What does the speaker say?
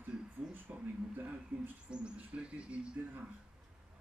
Vol spanning op de uitkomst van de gesprekken in Den Haag.